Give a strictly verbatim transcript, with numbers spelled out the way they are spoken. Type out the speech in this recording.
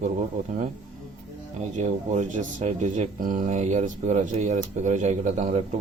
করব। প্রথমে এই যে উপরের যে সাইডে যে ইয়ার স্পিকার আছে, ইয়ার স্পিকারের জায়গাটাতে আমরা একটু।